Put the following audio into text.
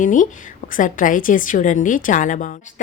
ఒకసారి ట్రై చేసి చూడండి, చాలా బాగుంటుంది.